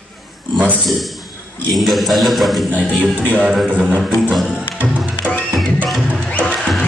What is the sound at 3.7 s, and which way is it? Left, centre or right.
Speech, right.